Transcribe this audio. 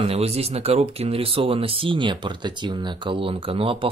Вот здесь на коробке нарисована синяя портативная колонка, ну а по